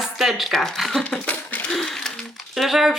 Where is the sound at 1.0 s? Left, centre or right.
Left.